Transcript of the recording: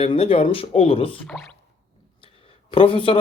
De görmüş oluruz. Profesör.